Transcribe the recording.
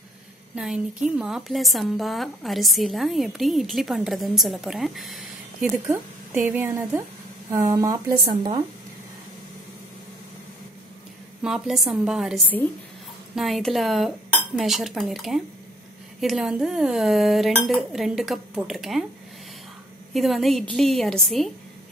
நான் இன்றைக்கி மாப்பிள்ளை சம்பா அரிசியில் எப்படி இட்லி பண்ணுறதுன்னு சொல்ல போகிறேன். இதுக்கு தேவையானது மாப்பிள்ளை சம்பா அரிசி. நான் இதில் மெஷர் பண்ணியிருக்கேன். இதில் வந்து ரெண்டு கப் போட்டிருக்கேன். இது வந்து இட்லி அரிசி.